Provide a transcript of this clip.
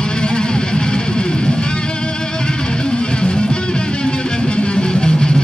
(no speech)